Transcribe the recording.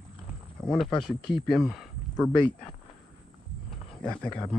I wonder if I should keep him for bait. Yeah, I think I